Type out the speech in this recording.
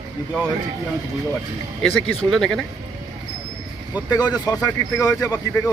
কি দেওয়া হয়েছে কি আমি তো বুঝতে পারছি না। এসে কি শুনলেন এখানে? কোত্থেকে হয়েছে, শর্ট সার্কিট থেকে হয়েছে বা কী থেকে।